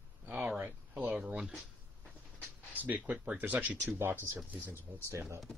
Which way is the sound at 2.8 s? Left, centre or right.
Right.